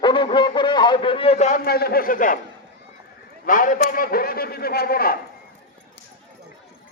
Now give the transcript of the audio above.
অনুগ্রহ করে হয় বেরিয়ে যান, নাইলে বসে যান, নাহলে তো আমরা ঘোড়া দিতে পারবো না।